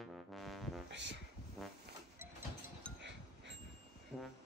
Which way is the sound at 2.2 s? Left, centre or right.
Centre.